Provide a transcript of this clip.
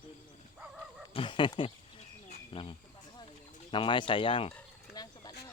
นางไม้สายย่าง นางสมบัติ.